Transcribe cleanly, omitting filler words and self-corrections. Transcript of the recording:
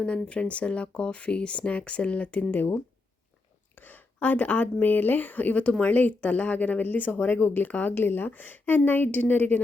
ನನ್ನ ಫ್ರೆಂಡ್ಸ್ ಎಲ್ಲ coffee, snacks ಎಲ್ಲ ತಿಂದೆವು. ಅದಾದಮೇಲೆ ಇವತ್ತು ಮಳೆ ಇತ್ತಲ್ಲ, ಹಾಗೆ ನಾವೆಲ್ಲಿ ಸಹ ಹೊರಗೆ ಹೋಗ್ಲಿಕ್ಕೆ ಆಗಲಿಲ್ಲ. And night ಡಿನ್ನರಿಗೆ.